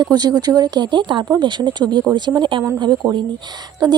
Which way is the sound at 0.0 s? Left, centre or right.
Right.